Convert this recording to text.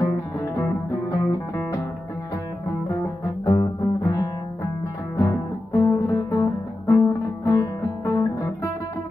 (no speech)